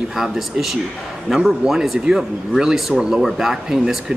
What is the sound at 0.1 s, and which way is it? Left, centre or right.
Speech, centre.